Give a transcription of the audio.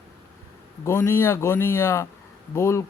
গনিয়া গনিয়া ভুল।